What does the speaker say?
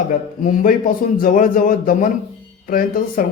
ताब्यात. मुंबईपासून जवळजवळ दमणपर्यंत सर्व.